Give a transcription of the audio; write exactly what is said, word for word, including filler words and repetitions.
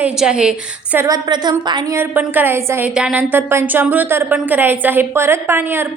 आहे. सर्वात प्रथम पाणी अर्पण करायचं आहे, त्यानंतर पंचामृत अर्पण करायचं आहे, परत पाणी अर्पण.